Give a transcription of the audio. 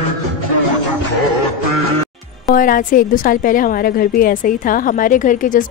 और आज से 1-2 साल पहले हमारा घर भी ऐसा ही था। हमारे घर के जस्ट।